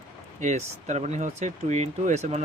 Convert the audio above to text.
S, তার মানে হচ্ছে two into S এর মান।